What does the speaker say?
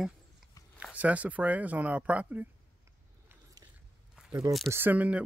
Sassafras on our property. There go a persimmon that